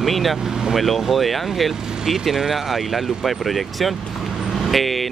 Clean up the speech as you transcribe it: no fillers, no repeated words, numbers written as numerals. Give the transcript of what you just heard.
Ilumina como el ojo de ángel y tiene ahí la lupa de proyección.